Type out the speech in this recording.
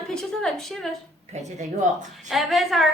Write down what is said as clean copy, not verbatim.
Peçete ver, bir şey ver. Peçete yok. Evet.